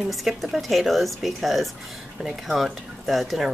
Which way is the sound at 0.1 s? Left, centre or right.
Centre.